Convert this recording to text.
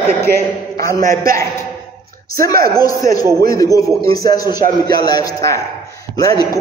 Keke and my bike. Say make I go search for where they go for inside social media lifestyle. Now they come.